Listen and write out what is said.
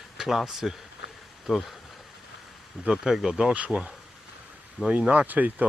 Klasy to do tego doszło. No inaczej to.